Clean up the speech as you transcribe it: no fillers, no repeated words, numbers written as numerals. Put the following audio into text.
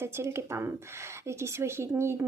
Тільки там якісь вихідні дні.